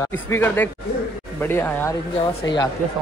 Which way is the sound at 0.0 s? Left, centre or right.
Centre.